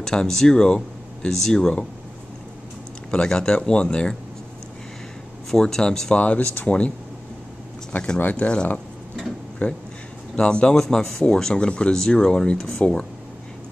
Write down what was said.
Times 0 is 0, but I got that 1 there. 4 times 5 is 20. I can write that out. Okay. Now I'm done with my 4, so I'm going to put a 0 underneath the 4.